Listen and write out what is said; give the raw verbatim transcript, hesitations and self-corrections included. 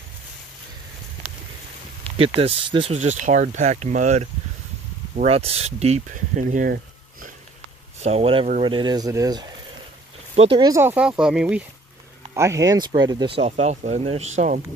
Get this, this was just hard packed mud, ruts deep in here. So whatever what it is, it is. But there is alfalfa. I mean, we, I hand spreaded this alfalfa and there's some.